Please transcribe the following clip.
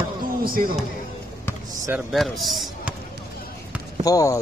2-0. Cerberus. Paul.